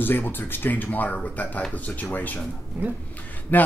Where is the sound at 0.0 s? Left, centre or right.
Left.